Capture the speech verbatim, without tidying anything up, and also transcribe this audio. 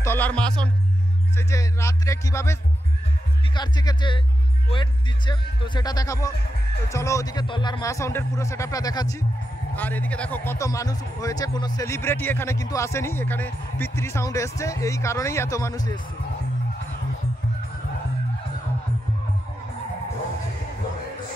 তলার মা সাউন্ড সেই যে রাত্রে কিভাবে স্পিকার চেকের যে ওয়েট দিচ্ছে, তো সেটা দেখাবো। তো চলো ওদিকে তল্লার মা সাউন্ডের পুরো সেট আপটা দেখাচ্ছি। আর এদিকে দেখো কত মানুষ হয়েছে, কোনো সেলিব্রিটি এখানে কিন্তু আসেনি, এখানে পিতৃ সাউন্ড এসছে, এই কারণেই এত মানুষ এসছে।